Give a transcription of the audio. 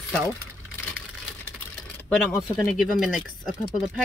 Myself. But I'm also going to give them in like a couple of